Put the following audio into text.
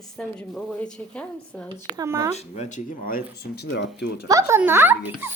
İslamcığım, babaya çeker misin azıcık? Tamam. Bak şimdi ben çekeyim, ayet kutusunun içinde radyo olacak. Baba, ne Getir.